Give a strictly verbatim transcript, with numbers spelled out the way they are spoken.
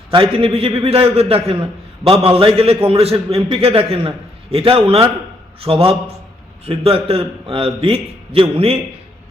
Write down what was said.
তাই তিনি বিজেপি বিধায়কদের ডাকেন না, বা মালদায় গেলে কংগ্রেসের এমপিকে ডাকেন না। এটা ওনার স্বভাব সিদ্ধ একটা দিক যে উনি।